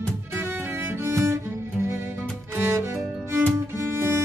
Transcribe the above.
(no speech)